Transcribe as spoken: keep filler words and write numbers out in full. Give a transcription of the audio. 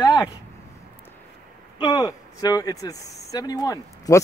Back. Ugh. So it's a seventy-one. What's